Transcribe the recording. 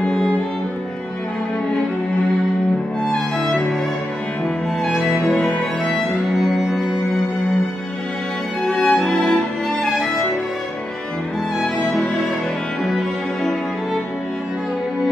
(no speech)